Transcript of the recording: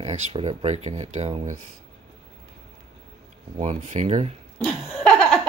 Expert at breaking it down with one finger.